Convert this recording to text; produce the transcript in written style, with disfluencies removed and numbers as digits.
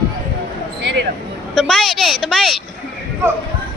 Terbaik, dek, terbaik.